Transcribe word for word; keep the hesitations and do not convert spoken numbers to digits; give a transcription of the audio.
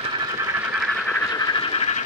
(no speech)